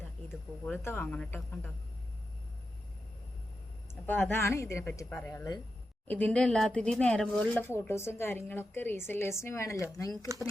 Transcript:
ഇതുപോലത്തെ വാങ്ങണം കേട്ടോ, കണ്ടോ. അപ്പോൾ അതാണ് ഇതിനെപ്പറ്റി പറയാനുള്ളത്. ഇതിന്റെ എല്ലാത്തിന്റെയും നേരം പോലുള്ള ഫോട്ടോസും കാര്യങ്ങളൊക്കെ റീസെല്ലേഴ്സിന് വേണമല്ലോ. നിങ്ങൾക്കിപ്പോൾ.